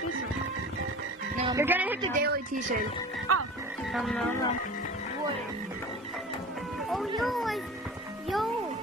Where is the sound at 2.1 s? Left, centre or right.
Right.